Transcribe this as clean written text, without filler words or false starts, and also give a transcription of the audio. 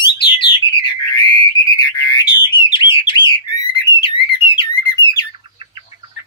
(no speech)